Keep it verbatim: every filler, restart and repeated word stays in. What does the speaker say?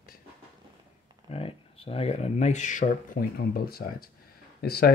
All right, so I got a nice sharp point on both sides. This side.